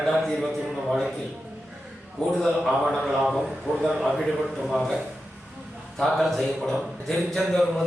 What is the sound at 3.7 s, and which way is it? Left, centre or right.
Speech, right.